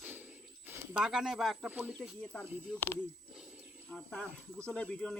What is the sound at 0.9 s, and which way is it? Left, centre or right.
Speech, centre.